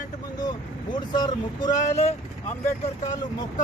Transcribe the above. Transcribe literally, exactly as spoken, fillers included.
ముందు మూడు సార్లు ముక్కు రాయాలి, అంబేద్కర్ కాళ్ళు మొక్క.